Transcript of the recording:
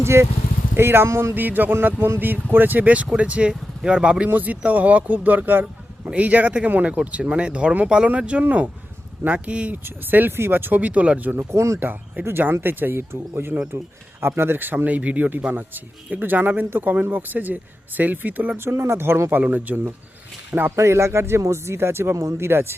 যে এই রাম মন্দির, জগন্নাথ মন্দির করেছে, বেশ করেছে, এবার বাবরি মসজিদটাও হওয়া খুব দরকার, মানে এই জায়গা থেকে মনে করছেন, মানে ধর্ম পালনের জন্য নাকি সেলফি বা ছবি তোলার জন্য, কোনটা একটু জানতে চাই একটু, ওই জন্য একটু আপনাদের সামনে এই ভিডিওটি বানাচ্ছি। একটু জানাবেন তো কমেন্ট বক্সে যে সেলফি তোলার জন্য না ধর্ম পালনের জন্য, মানে আপনার এলাকার যে মসজিদ আছে বা মন্দির আছে।